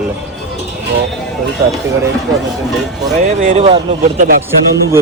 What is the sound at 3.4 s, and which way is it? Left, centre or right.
Speech, right.